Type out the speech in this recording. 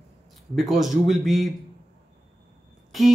Because you will be keen.